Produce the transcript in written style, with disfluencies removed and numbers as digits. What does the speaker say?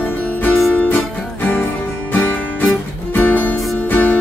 बरसता है। तुम पास।